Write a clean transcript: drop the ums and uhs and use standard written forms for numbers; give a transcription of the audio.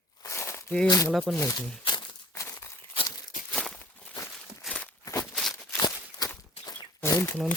हे मला पण माहीत नाही. पाऊल खुणांचा.